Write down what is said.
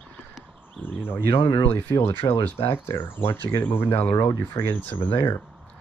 You know, you don't even really feel the trailer's back there. Once you get it moving down the road, you forget it's even there.